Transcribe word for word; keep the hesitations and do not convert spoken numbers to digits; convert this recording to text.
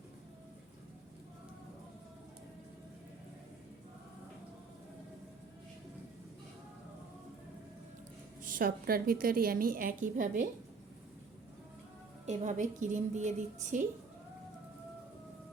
সবটার ভিতরেই আমি একইভাবে এভাবে ক্রিম দিয়ে দিচ্ছি।